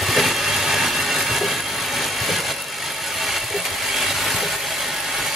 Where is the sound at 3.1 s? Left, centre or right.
Centre.